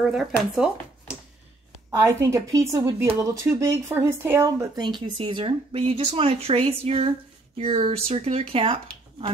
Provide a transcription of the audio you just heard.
With our pencil. I think a pizza would be a little too big for his tail, but thank you, Ceazar. But you just want to trace your circular cap.